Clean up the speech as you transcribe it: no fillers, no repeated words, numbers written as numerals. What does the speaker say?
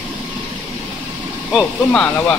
Oh, tu ma lah, wak.